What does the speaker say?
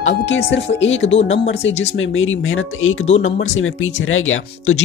अब के सिर्फ 1-2 नंबर से, जिसमें मेरी मेहनत 1-2 नंबर से मैं पीछे रह गया, तो।